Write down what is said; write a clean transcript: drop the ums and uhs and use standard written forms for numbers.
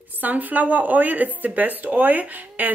Sunflower oil, it's the best oil. And